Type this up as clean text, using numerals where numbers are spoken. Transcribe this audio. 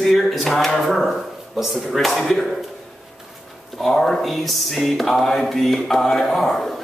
Recibir is an IR verb. Let's look at recibir. R-E-C-I-B-I-R.